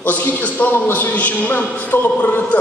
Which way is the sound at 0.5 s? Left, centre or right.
Left.